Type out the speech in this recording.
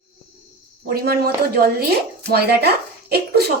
পরিমাণ মতো জল দিয়ে ময়দাটা একটু শক্ত।